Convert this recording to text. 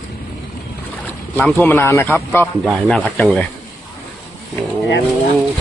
น้ำท่วมมานานนะครับ ก็ยายน่ารักจังเลย โอ้